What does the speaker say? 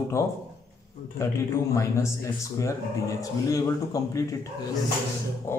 Root of 32 minus x square dx. Will you able to complete it? Yes, sir.